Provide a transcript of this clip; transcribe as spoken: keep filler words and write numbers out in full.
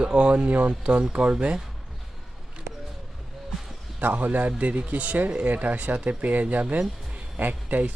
ও নিয়ন্ত্রণ করবে। তাহলে আর দেরি কিসের, এটার সাথে পেয়ে যাবেন একটা।